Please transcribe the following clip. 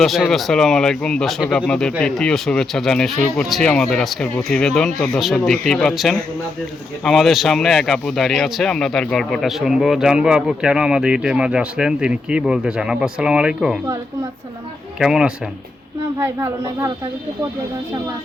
দর্শক আসসালামু আলাইকুম। দর্শক, আপনাদের প্রীতি ও শুভেচ্ছা জানিয়ে শুরু করছি আমাদের আজকের প্রতিবেদন। তো দর্শক দেখতেই পাচ্ছেন আমাদের সামনে এক আপু দাঁড়িয়ে আছে, আমরা তার গল্পটা শুনবো, জানবো আপু কেন আমাদের ইউটিউবের মাঝে আসলেন, তিনি কি বলতে চান। আপু আসসালামু আলাইকুম। ওয়ালাইকুম আসসালাম। কেমন আছেন? না ভাই, ভালো নাই, ভালো থাকলে তো প্রতিবেদনের সামনে।